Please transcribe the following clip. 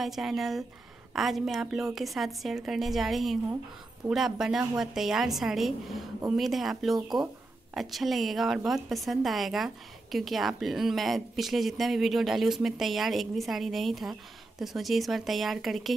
My channel. आज मैं आप लोगों के साथ शेयर करने जा रही हूँ पूरा बना हुआ तैयार साड़ी। उम्मीद है आप लोगों को अच्छा लगेगा और बहुत पसंद आएगा, क्योंकि मैं पिछले जितना भी वीडियो डाली उसमें तैयार एक भी साड़ी नहीं था, तो सोचिए इस बार तैयार करके।